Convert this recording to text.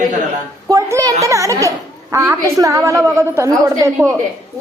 ಕೊಡ್ಲಿ ಅಂತ ನಾನು ಆಫೀಸ್ ನಾವೆಲ್ಲ ಹೋಗೋದು, ತಂದು ಕೊಡ್ಬೇಕು.